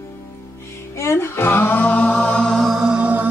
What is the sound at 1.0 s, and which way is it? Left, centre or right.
Music, left.